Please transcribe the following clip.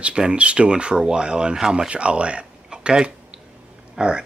It's been stewing for a while and how much I'll add. Okay? All right.